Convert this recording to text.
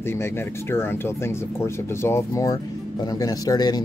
The magnetic stirrer until things, of course, have dissolved more, but I'm going to start adding